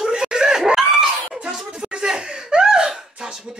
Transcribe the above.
What the fuck is that? Tasha, what the fuck is that? Tasha, what the